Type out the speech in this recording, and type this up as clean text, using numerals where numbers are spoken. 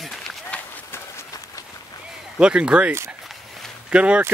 Looking great. Good work.